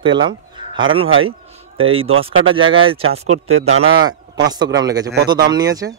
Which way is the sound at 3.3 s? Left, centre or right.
Right.